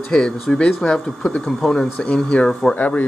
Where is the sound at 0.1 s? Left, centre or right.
Centre.